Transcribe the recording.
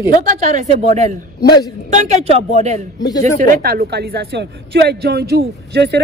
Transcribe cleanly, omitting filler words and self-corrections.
Donc toi, tu as resté bordel. Mais tant que tu as bordel, je serai ta localisation. Tu es Djandjou, je serai.